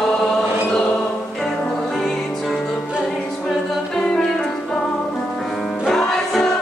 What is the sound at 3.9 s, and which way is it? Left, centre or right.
Music, centre.